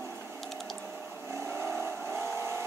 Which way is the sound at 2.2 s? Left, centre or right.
Right.